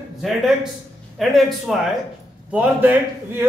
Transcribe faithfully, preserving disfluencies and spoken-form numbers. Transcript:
Z X and X Y. For that we have.